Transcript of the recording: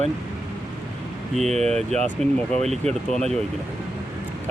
ഈ ജാസ്മിൻ മുഖവിലയ്ക്ക് എടുത്തോന്നാണ് ചോദിക്കുന്നത്.